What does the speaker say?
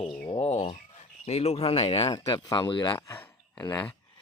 โห นี่ลูกเท่าไหร่นะเกือบฝ่ามือละเห็นไหม